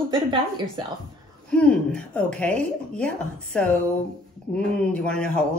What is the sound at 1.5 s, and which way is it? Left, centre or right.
A woman's voice, centre.